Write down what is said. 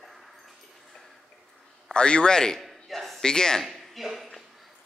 Are you ready? Yes. Begin. Heel.